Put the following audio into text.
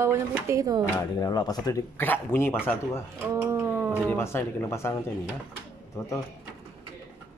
Warna putih tu. Ha, dia kena lock. Pasal tu dia kerak bunyi pasal tu lah. Oh. Masa dia pasang, dia kena pasang macam ni lah. Betul-betul.